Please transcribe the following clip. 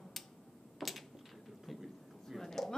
Solennellement.